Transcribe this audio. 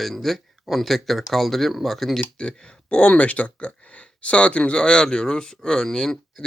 İndi. Onu tekrar kaldırayım. Bakın gitti. Bu 15 dakika. Saatimizi ayarlıyoruz. Örneğin.